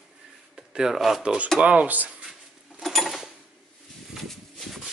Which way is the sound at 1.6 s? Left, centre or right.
Right.